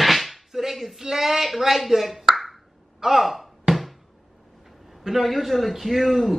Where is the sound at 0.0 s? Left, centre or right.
Centre.